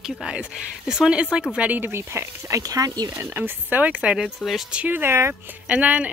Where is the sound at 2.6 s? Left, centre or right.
Right.